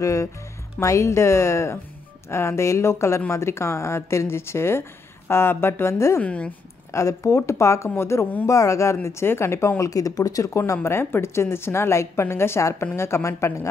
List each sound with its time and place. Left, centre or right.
0.0 s a woman's voice: left
6.2 s a woman's voice: centre
6.9 s a woman's voice: left
8.5 s speech: left
9.0 s a woman's voice: left
9.8 s speech: left
10.8 s a woman's voice: left